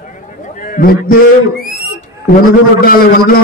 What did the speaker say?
వ్యక్తి వెనుకబడ్డాల ఒంట్లో.